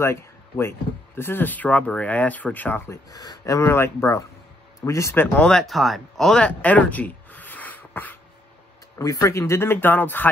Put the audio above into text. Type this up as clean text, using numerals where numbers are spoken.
Like, wait, this is a strawberry. I asked for chocolate. And we were like, bro, we just spent all that time, all that energy. We freaking did the McDonald's.